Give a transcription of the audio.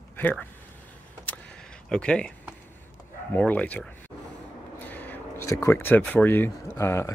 Here. Okay, more later. Just a quick tip for you. I